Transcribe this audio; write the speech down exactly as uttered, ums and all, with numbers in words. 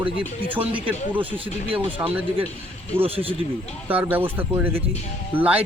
করেছি, পিছন দিকের পুরো সিসিটিভি এবং সামনের দিকের পুরো সিসিটিভি তার ব্যবস্থা করে রেখেছি। লাইট।